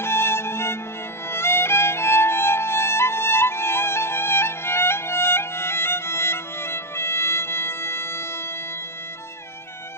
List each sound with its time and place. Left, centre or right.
0.0 s music: left
1.3 s violin: left